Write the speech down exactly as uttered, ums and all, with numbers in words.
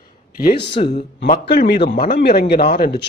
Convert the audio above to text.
இயேசு மக்கள் மீது மனம் இறங்கினார் என்று.